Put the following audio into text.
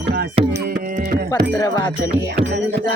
कासे. पत्र वाचणे आनंद.